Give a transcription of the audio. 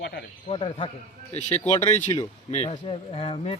কোয়ার্টারে থাকে। সে কোয়ার্টারেই ছিল মেয়ে? হ্যাঁ, মেয়ে।